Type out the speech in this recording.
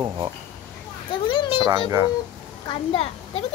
Tapi kan Serangga. Kanda. Tapi.